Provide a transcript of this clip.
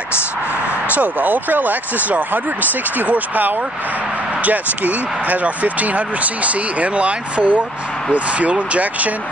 So the Ultra LX, this is our 160 horsepower jet ski, has our 1500cc inline 4 with fuel injection.